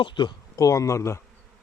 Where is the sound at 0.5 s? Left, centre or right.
Left.